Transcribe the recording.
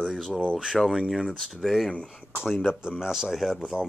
These little shelving units today and cleaned up the mess I had with all